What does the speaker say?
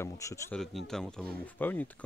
3-4 dni temu to był w pełni, tylko